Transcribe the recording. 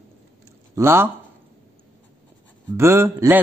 La belette.